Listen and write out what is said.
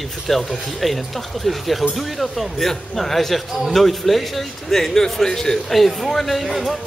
Vertelt dat hij 81 is. Ik zeg, hoe doe je dat dan? Ja. Nou, hij zegt, nooit vlees eten. Nee, nooit vlees eten. En je voornemen wat?